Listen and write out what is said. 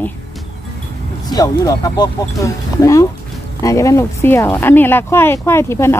เสี่ยวอยู่หรอครับ บ่เกิน เนาะ อาจจะเป็นลูกเสี่ยว อันนี้ละควายที่เพิ่นเอ